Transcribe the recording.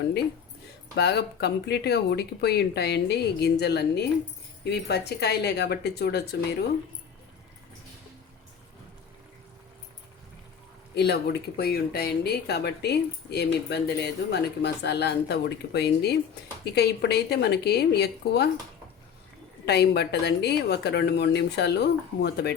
అండి. బాగా కంప్లీట్గా ఉడికిపోయి ఉంటాయండి ఈ గింజలన్నీ. ఇవి పచ్చికాయలే కాబట్టి చూడొచ్చు మీరు, ఇలా ఉడికిపోయి ఉంటాయండి. కాబట్టి ఏమి ఇబ్బంది లేదు, మనకి మసాలా అంతా ఉడికిపోయింది. ఇక ఇప్పుడైతే మనకి ఎక్కువ టైం పట్టదండి, ఒక 2-3 నిమిషాలు మూత.